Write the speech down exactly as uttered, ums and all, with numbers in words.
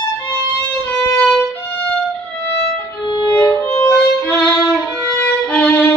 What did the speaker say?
(no speech)